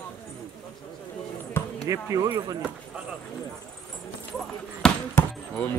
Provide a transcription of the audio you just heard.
Lefty हो यो पनि। हो।